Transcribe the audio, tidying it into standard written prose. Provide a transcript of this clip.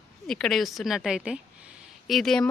ఇక్కడ చూస్తున్నట్టయితే ఇదేమో.